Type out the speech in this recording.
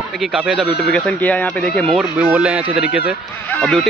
कि काफ़ी ज़्यादा ब्यूटिफिकेशन किया है यहाँ पे। देखिए मोर भी बोल रहे हैं अच्छे तरीके से और ब्यूटी।